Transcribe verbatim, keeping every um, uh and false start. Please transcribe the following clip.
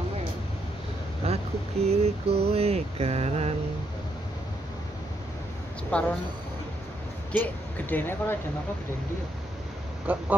Aku kiri kowe kanan. Separon ki gedene kalau jam aku gede ndi yo? Kok.